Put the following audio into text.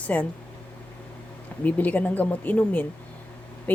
Bibili ka ng gamot, inumin.